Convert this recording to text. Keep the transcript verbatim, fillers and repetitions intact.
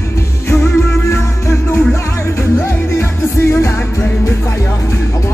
Hey, baby, I ain't no lie, but lady, I can see you like playing with fire. I want.